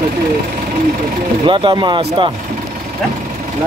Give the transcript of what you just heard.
Ni flat ama star?